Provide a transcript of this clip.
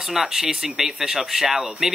Also not chasing bait fish up shallow. Maybe